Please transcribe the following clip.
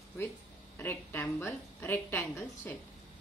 with rectangle shape.